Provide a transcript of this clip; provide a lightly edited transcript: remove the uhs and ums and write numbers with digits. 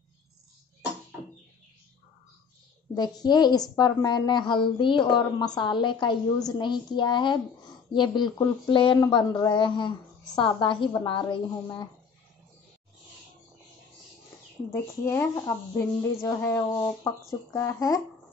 देखिए, इस पर मैंने हल्दी और मसाले का यूज़ नहीं किया है, ये बिल्कुल प्लेन बन रहे हैं, सादा ही बना रही हूँ मैं। देखिए, अब भिंडी जो है वो पक चुका है।